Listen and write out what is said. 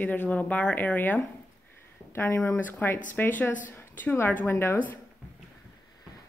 There's a little bar area. Dining room is quite spacious, two large windows.